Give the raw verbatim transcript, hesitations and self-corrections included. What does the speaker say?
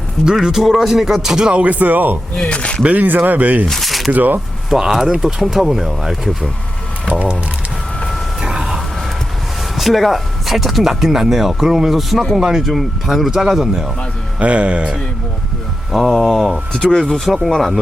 늘 유튜버를 하시니까 자주 나오겠어요. 예. 메인이잖아요, 메인. 그죠? 또 R은 또 처음 타보네요, R캡은. 어. 야. 실내가 살짝 좀 낮긴 낮네요. 그러면서 수납 공간이 좀 반으로 작아졌네요. 맞아요. 예. 뒤에 뭐 없고요. 어, 뒤쪽에도 수납 공간 안.